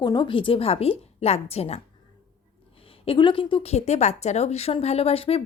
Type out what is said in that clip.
কোনো ভিজে ভাবই লাগছে না। এগুলো কিন্তু খেতে বাচ্চারাও ভীষণ ভালোবাসবে।